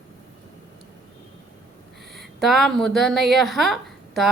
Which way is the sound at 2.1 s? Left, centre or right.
Centre.